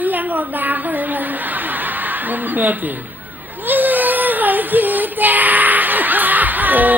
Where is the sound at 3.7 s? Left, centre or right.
Right.